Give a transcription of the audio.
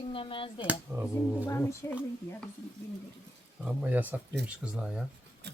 Dinlemezdi. Bizim babanın şeyliydi ya, bizim bindirdi. Ama yasaklıymış kızlar ya.